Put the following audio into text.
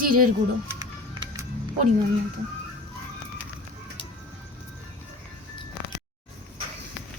জিরের গুঁড়ো পরিমাণ মতো।